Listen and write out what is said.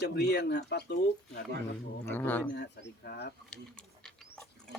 จำเรียงนะฮะป้าตุ๊กสวัสดีครับผมป้าตุ้ยนะฮะสวัสดีครับ